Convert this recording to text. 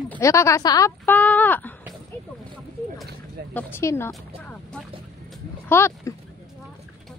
Ya kakak siapa? Itu cappuccino. Cappuccino. Hot.